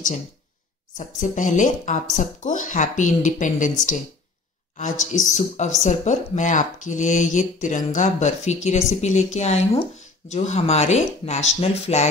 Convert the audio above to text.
Kitchen. सबसे पहले आप सबको happy independence day. आज इस शुभ अवसर पर मैं आपके लिए ये तिरंगा बर्फ़ी की रेसिपी लेके आई हूँ, जो हमारे नेशनल फ्लैग।